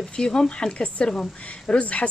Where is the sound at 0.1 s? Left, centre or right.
Centre.